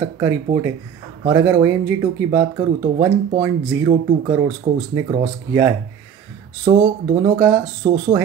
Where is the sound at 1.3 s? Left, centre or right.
Centre.